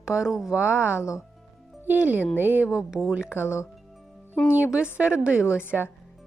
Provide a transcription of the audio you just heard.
Парувало і ліниво булькало, ніби сердилося.